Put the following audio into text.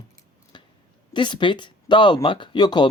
Dissipate, dağılmak, yok olmak.